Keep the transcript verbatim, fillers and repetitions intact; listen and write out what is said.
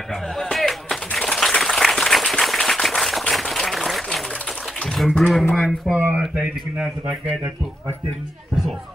Sebelum Man Pa, saya dikenal sebagai Datuk Batin Besar.